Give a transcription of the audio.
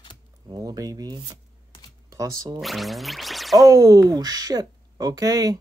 Roll baby. Plusle and... Oh, shit! Okay.